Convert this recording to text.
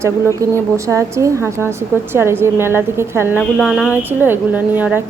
বাচ্চাগুলোকে নিয়ে বসে আছি, হাসাহাসি করছি। আর এই যে মেলা থেকে খেলনাগুলো আনা হয়েছিল, এগুলো নিয়ে ওরা।